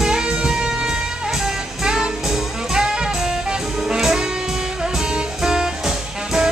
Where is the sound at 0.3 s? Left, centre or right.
Centre.